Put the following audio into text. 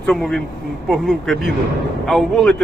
Цьому він погнув кабіну. А уволити.